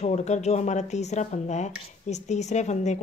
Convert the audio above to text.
छोड़कर जो हमारा तीसरा फंदा है, इस तीसरे फंदे को।